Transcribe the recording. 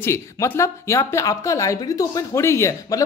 मतलब यहाँ पे आपका लाइब्रेरी तो ओपन हो रही है, मतलब।